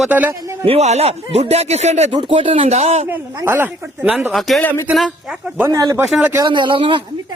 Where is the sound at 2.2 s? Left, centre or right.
Right.